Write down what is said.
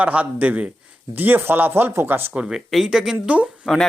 হাত দেবে, দিয়ে ফলাফল প্রকাশ করবে। এইটা কিন্তু মানে।